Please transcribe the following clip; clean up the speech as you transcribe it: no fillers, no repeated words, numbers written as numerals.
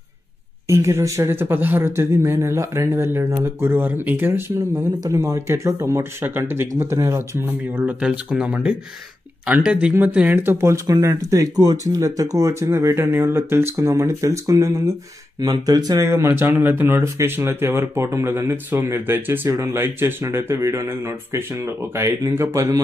ఇంక ఈరోజు స్టార్ట్ అయితే 16వ తేదీ మే నెల 2024 గురువారం. ఇంక ఈరోజు మనం మదనపల్లి మార్కెట్లో టొమాటో స్టాక్ అంటే దిగుమతి అనేది వచ్చి మనం ఈ ఊళ్ళో తెలుసుకుందామండి. అంటే దిగుమతి నేటితో పోల్చుకుంటే ఎక్కువ వచ్చింది లేదా తక్కువ వచ్చింది వేటని ఊళ్ళో తెలుసుకుందామండి. తెలుసుకునే ముందు మనకు తెలిసిన కదా, మన ఛానల్ అయితే నోటిఫికేషన్లు అయితే ఎవరికి పోవటం లేదండి. సో మీరు దయచేసి వీడియోని లైక్ చేసినట్టయితే వీడియో అనేది నోటిఫికేషన్లో ఒక 5 ఇంకా 10.